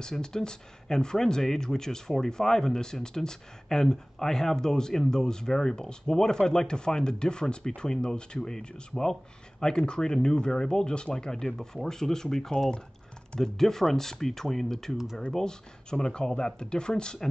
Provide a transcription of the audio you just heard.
Instance, and friend's age, which is 45 in this instance, and I have those in those variables. Well, what if I'd like to find the difference between those two ages? Well, I can create a new variable just like I did before. So this will be called the difference between the two variables. So I'm going to call that the difference, and